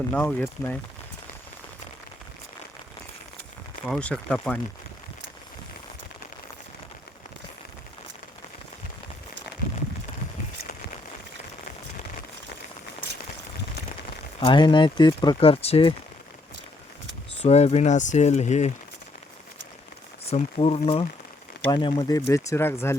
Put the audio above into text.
नाव घेत नाही. पाहू शकता पाणी. आहे नाही ते प्रकारचे सोयाबीन असेल, हे संपूर्ण पाण्यामध्ये बेचिराख झाले.